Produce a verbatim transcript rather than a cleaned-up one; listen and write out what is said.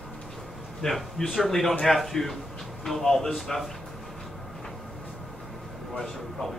Now, you certainly don't have to know all this stuff. Otherwise, I would probably